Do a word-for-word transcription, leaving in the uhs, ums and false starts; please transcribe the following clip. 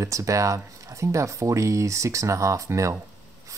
It's about, I think about forty-six and a half mil.